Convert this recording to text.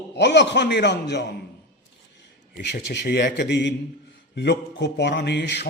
অলখ নিরঞ্জন। এসেছে সেই একদিন লক্ষ্য পরাণে।